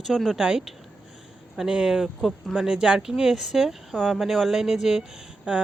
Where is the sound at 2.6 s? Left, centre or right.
Right; by 4.5 s centre.